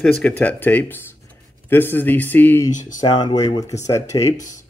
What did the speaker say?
His cassette tapes. This is the Siege Soundwave with cassette tapes.